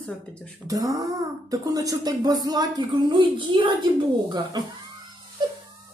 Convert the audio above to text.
Опять ушел. Да, так он начал так базлать. Я говорю, ну иди ради бога.